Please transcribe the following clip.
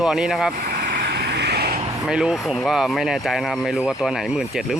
ตัวนี้นะครับ ไม่รู้ผมก็ไม่แน่ใจนะครับ ไม่รู้ว่าตัวไหน17,000หรือ